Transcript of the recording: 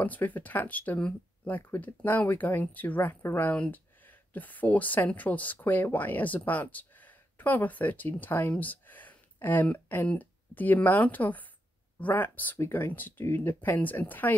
Once we've attached them like we did now, we're going to wrap around the four central square wires about 12 or 13 times, and the amount of wraps we're going to do depends entirely.